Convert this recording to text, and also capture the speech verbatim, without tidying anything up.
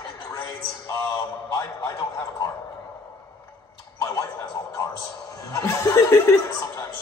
Great. Um, I, I don't have a car. My wife has all the cars. Sometimes.